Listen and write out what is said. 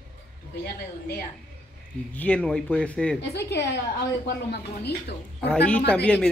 Porque ella redondea. Y lleno ahí puede ser. Eso hay que adecuarlo más bonito. Ahí también, mire.